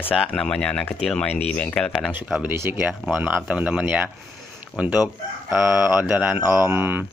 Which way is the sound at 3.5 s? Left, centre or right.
Centre.